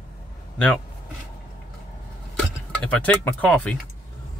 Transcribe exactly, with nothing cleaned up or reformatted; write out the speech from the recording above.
Now, if I take my coffee